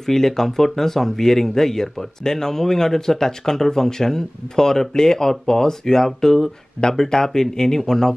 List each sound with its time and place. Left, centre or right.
0.0 s speech: centre